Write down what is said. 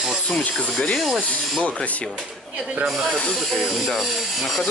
Вот сумочка загорелась, было красиво. Прям на ходу загорелась? Да, на ходу.